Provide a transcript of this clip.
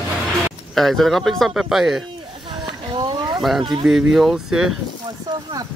Alright, so they're gonna pick some pepper here. My auntie baby house here. Was so happy.